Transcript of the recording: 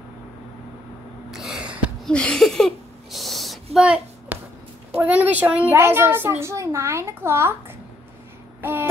But we're going to be showing you guys our singing. Right now it's actually 9 o'clock. And